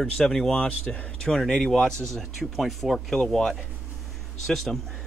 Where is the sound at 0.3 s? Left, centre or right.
Centre.